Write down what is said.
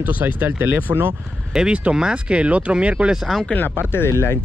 Ahí está el teléfono. He visto más que el otro miércoles, aunque en la parte de la